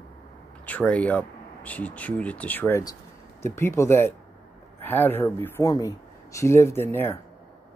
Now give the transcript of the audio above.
tray up. She chewed it to shreds. The people that had her before me, she lived in there.